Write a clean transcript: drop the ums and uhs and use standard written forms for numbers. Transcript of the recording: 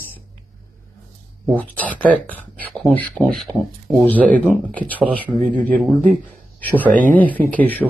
والتحقيق شكون شكون شكون. وزائد كيتفرج في الفيديو ديال ولدي، شوف عينيه فين كيشوف.